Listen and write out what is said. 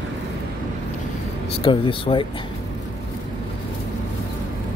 Let's go this way.